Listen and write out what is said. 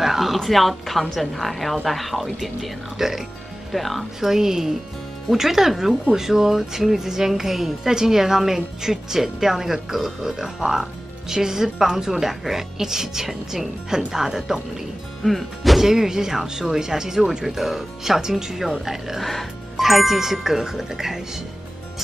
你一次要扛整台，还要再好一点点啊。对啊。所以我觉得，如果说情侣之间可以在金钱上面去减掉那个隔阂的话，其实是帮助两个人一起前进很大的动力。结语是想说一下，其实我觉得小金句又来了，猜忌是隔阂的开始。